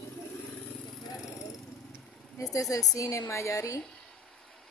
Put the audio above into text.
Este es el cine Mayarí.